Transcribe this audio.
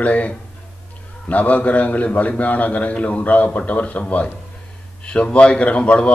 நவகிரகங்களில் வலிமையான கிரகங்களில் ஒன்றாகப்பட்டவர் செவ்வாய். செவ்வாய் கிரகம் வலுவாக.